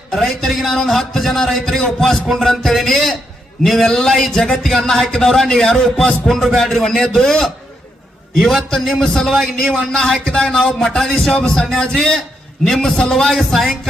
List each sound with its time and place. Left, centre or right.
0.1 s music: centre
9.9 s a man's voice: centre
12.6 s music: centre